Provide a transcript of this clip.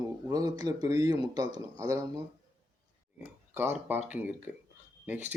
உலகத்தில் பெரிய முட்டாள்தனம். அது இல்லாமல் கார் பார்க்கிங் இருக்குது. நெக்ஸ்ட்.